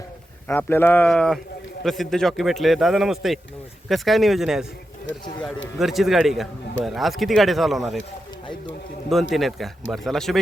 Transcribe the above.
आणि आपल्याला प्रसिद्ध जॉकी भेटले. दादा नमस्ते, कसं काय नियोजन आहे आज? घरचीच गाडी. घरचीच गाडी का? बरं, आज किती गाड्या चालवणार आहेत? आहेत दोन तीन. दोन तीन आहेत का? बरं, चला, शुभेच्छा.